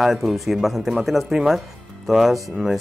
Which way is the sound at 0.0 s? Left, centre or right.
Centre.